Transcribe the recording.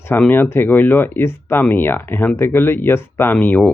সামিয়া থেকে হইল ইস্তামিয়া, এখান থেকে হইল ইয়াস্তামিও।